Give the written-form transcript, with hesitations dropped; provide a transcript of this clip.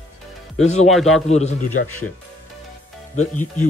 This is why Dark Ruler doesn't do jack shit. You